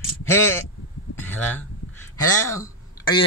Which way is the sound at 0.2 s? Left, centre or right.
Centre.